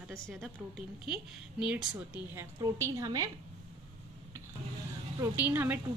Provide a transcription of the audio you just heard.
ज़्यादा से ज़्यादा प्रोटीन की नीड्स होती है। प्रोटीन हमें टू।